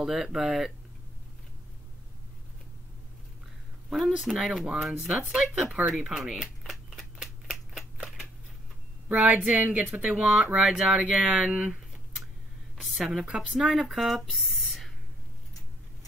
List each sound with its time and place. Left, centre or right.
0.0 s speech: centre
4.1 s speech: centre
6.0 s speech: centre
7.4 s a sound: centre
9.1 s speech: right
12.8 s speech: centre